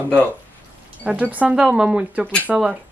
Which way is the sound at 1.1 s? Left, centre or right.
Centre.